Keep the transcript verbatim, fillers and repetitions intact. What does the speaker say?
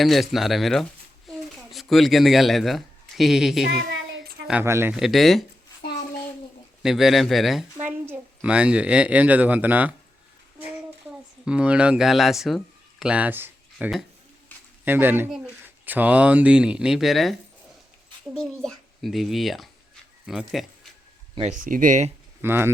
ఏం చేస్తున్నారా మీరు? స్కూల్కి ఎందుకు వెళ్ళలేదు? పర్లే. ఎటు? నీ పేరేం పేరే? మంజు. మంజు. ఏ ఏం చదువుకుంటున్నావు? మూడో glass class. Okay, ఏం పేరు నీ? చాందిని. నీ పేరే? దివ్య. దివ్య. ఓకే గైస్, ఇదే మా.